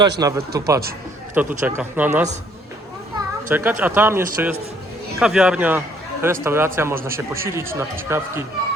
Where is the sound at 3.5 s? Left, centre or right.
Centre.